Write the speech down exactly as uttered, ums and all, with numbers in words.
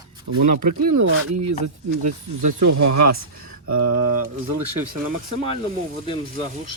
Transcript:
Вона приклинула, і за, за, за цього газ е, залишився на максимальному. Вадим заглушив.